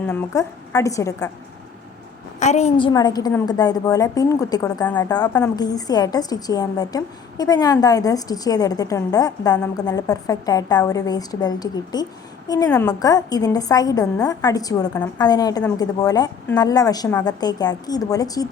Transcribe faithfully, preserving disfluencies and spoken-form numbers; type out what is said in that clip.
നമുക്ക് അടിച്ചെടുക്കാം. അര ഇഞ്ച് മടക്കിയിട്ട് നമുക്ക് ഇതാ ഇതുപോലെ പിൻ കുത്തി കൊടുക്കാം കേട്ടോ. അപ്പോൾ നമുക്ക് ഈസി ആയിട്ട് സ്റ്റിച്ച് ചെയ്യാൻ പറ്റും. ഇപ്പോൾ ഞാൻ എന്താ ഇത് സ്റ്റിച്ച് ചെയ്തെടുത്തിട്ടുണ്ട്. ഇതാ നമുക്ക് നല്ല പെർഫെക്റ്റ് ആയിട്ട് ആ ഒരു വേസ്റ്റ് ബെൽറ്റ് കിട്ടി. ഇനി നമുക്ക് ഇതിന്റെ സൈഡൊന്ന് അടിച്ചു കൊടുക്കണം. അതിനായിട്ട് നമുക്കിതുപോലെ നല്ല വശം അകത്തേക്കാക്കി ഇതുപോലെ ചീത്ത.